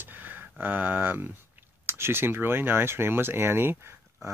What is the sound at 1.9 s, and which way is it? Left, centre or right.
Speech, right.